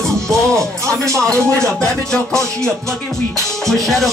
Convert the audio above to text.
Ball. I'm in my hood with a bad bitch on call, she a plug it, we push at a.